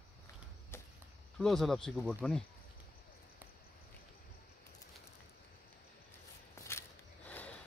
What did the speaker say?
ठुलो छ लप्सीको बोट पनि।